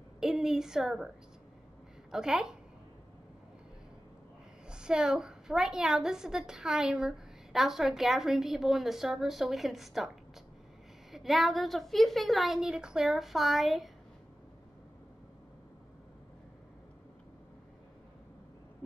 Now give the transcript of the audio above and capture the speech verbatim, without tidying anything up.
in these servers. Okay? So right now, this is the timer. I'll start gathering people in the server so we can start. Now, there's a few things I need to clarify.